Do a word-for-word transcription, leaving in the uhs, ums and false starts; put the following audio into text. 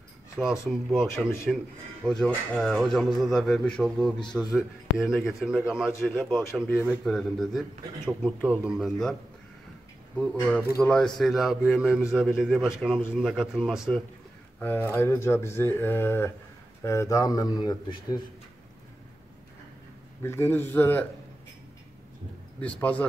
Sağ olsun bu akşam için hoca, e, hocamıza da vermiş olduğu bir sözü yerine getirmek amacıyla bu akşam bir yemek verelim dedi. Çok mutlu oldum ben de. Bu, e, bu dolayısıyla bu yemeğimize belediye başkanımızın da katılması e, ayrıca bizi e, e, daha memnun etmiştir. Bildiğiniz üzere biz pazar